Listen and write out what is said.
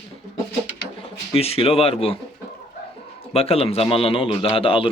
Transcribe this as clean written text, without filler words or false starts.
3 kilo var bu. Bakalım zamanla ne olur, daha da alır.